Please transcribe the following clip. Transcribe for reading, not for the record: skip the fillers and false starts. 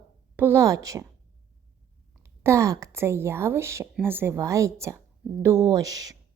плаче. Так, це явище називається дощ.